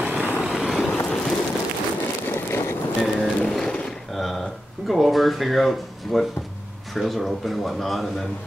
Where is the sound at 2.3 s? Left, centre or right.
Left.